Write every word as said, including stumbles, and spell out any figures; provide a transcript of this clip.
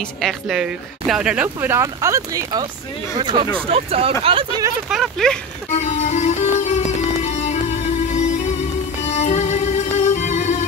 Die is echt leuk. Nou, daar lopen we dan. Alle drie. Oh, je wordt gewoon verstopt ook. Alle drie met een paraplu.